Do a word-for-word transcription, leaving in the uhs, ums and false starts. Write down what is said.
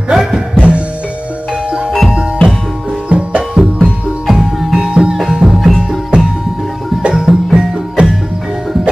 (no speech)